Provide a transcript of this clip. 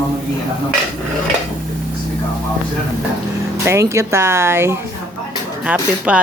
Magiging anak ng Thank you, Tay. Happy.